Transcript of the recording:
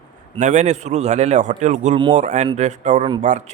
नव्याने सुरू झालेल्या hotel Gulmohar and restaurant बारचे.